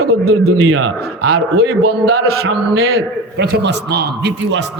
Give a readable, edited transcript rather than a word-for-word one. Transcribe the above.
কদ্দুর দুনিয়া, আর ওই বন্দার সামনে প্রথম আসমান, দ্বিতীয় আসমান।